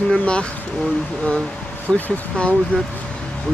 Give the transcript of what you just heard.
Gemacht und Frühstückspause.